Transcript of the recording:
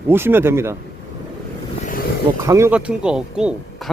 오시면 됩니다. 뭐 강요 같은 거 없고.